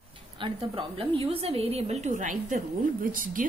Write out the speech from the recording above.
அடுத்த problem, use a variable to write the rule which.